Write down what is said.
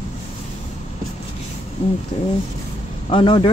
Okay. Oh no, there.